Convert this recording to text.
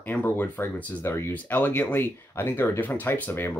Amberwood fragrances that are used elegantly. I think there are different types of amber.